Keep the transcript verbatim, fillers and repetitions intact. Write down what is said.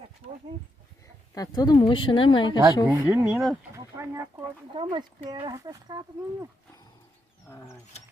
Tá tudo murcho, né, mãe? Cachorro. Tadinho de Minas. Vou apanhar couve, dá uma espera, vai pescar também.